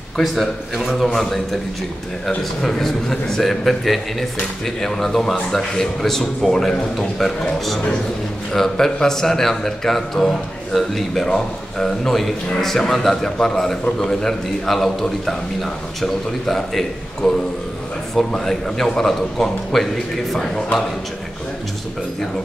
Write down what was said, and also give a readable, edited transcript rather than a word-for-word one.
Questa è una domanda intelligente, adesso, perché in effetti è una domanda che presuppone tutto un percorso. Per passare al mercato libero, noi siamo andati a parlare proprio venerdì all'autorità a Milano, cioè l'autorità è formata, abbiamo parlato con quelli che fanno la legge, ecco, giusto per dirlo.